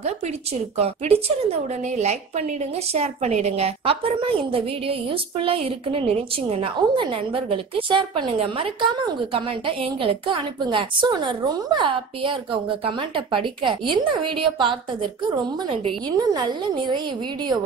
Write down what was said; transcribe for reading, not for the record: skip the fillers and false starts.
பிடிச்சிருக்கும். பிடிச்சிருந்த உடனே லைக் பண்ணிடுங்க, ஷேர் பண்ணிடுங்க. அப்புறமா இந்த வீடியோ யூஸ்ஃபுல்லா இருக்குன்னு நினைச்சீங்கன்னா உங்க நண்பர்களுக்கு ஷேர் பண்ணுங்க. மறக்காம உங்க கமெண்ட்டை எங்களுக்கு அனுப்புங்க. சோ நான் ரொம்ப ஹாப்பியா இருக்க உங்க கமெண்ட்டை படிக்க. இந்த வீடியோ பார்த்ததற்கு ரொம்ப நன்றி. இன்னும் நல்ல நிறைய வீடியோ.